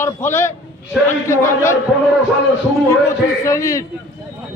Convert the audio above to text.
ফলে সেই 2015 সালে শুরু হয়েছে। শ্রেণীর।